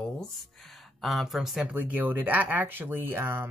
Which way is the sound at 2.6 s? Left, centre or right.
Right.